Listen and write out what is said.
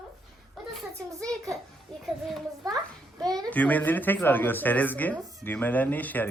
Bu da saçımızı yıkadığımızda böyle Düğmeleri tekrar göster Ezgi. Düğmeler ne işe yarıyor?